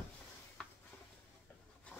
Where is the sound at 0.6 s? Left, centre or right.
Centre.